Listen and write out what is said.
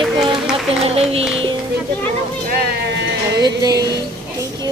Po, happy Halloween. Happy Halloween. Have a good day. Thank you.